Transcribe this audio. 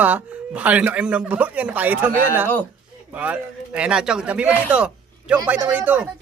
Ha? Bahala na kayo ng buhok yan. Pakita mo yan ha. Ayan na, Chong, tabi mo dito. Chong, pakita mo dito.